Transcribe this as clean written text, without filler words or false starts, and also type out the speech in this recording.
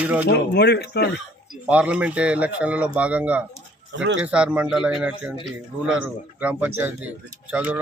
ఈరోజు పార్లమెంట్ ఎలక్షన్లలో భాగంగా ఘట్కేసర్ మండల్ అయినటువంటి రూరల్ గ్రామ పంచాయతీ.